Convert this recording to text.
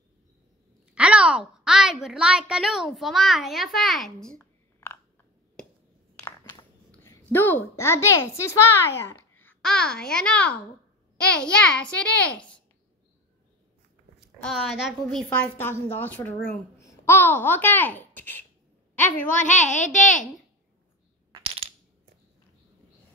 Hello, I would like a room for my friends. Dude, this is fire. I know. Yes, it is. That will be $5,000 for the room. Oh, okay. Everyone head in.